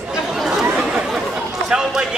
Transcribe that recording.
Chao.